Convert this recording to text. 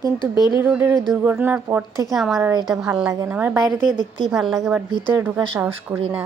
কিন্তু বেলি রোডের ওই দুর্ঘটনার পর থেকে আমার আর এটা ভাল লাগে না। মানে বাইরে থেকে দেখতেই ভাল লাগে, বাট ভিতরে ঢোকার সাহস করি না।